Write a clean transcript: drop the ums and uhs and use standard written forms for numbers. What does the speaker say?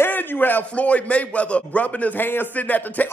And you have Floyd Mayweather rubbing his hands sitting at the table.